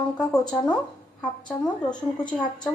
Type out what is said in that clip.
লঙ্কা কোচানো half চামচ, রসুন কুচি হাফ চামচ।